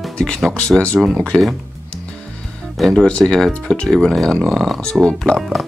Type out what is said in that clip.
Die Knox-Version, okay. Android-Sicherheitspatch Ebene Januar, so bla bla.